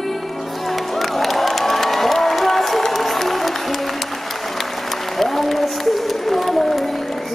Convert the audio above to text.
And misty memories.